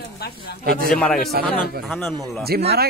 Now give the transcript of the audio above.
এই যে মারা গেছে হান্নান মোল্লা। যে মারা।